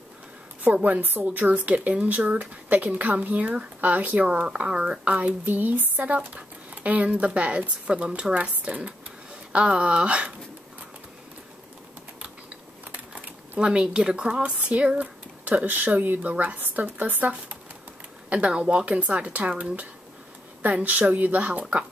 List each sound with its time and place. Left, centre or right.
0.8 s speech: right
5.2 s speech: right
13.6 s speech: centre; by 17.3 s right
18.3 s speech: right